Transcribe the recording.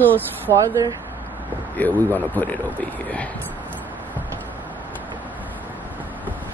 So it's farther. Yeah, we're going to put it over here.